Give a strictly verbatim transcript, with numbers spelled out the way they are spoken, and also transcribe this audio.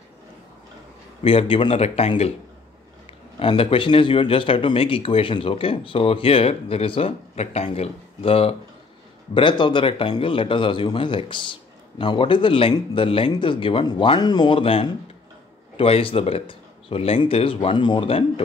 We are given a rectangle, and the question is you just have to make equations. Okay, so here there is a rectangle. The breadth of the rectangle, let us assume as x. Now what is the length? The length is given one more than twice the breadth. So length is one more than